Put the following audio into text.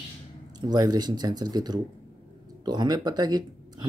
Vibration sensor के through. तो हमें पता है कि हम।